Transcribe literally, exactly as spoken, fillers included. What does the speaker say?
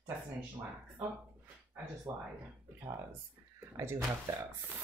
Destination Wax. Oh, I just lied because I do have this.